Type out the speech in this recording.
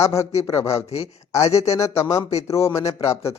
આ ભક્તિ પ્રભાવથી આજે તેના તમામ પિતૃઓ મને પ્રાપ્ત.